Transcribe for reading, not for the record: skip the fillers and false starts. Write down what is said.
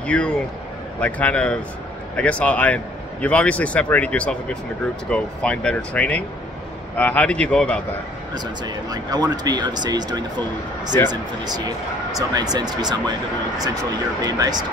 You, like, kind of, I guess you've obviously separated yourself a bit from the group to go find better training. How did you go about that? I was going to say, yeah, like, I wanted to be overseas doing the full season for this year, so it made sense to be somewhere a bit more central European based.